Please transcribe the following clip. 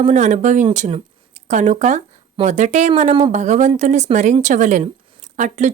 అనుభవించును. కనుక మొదటే మనము భగవంతుని స్మరించవలెను. అట్లు.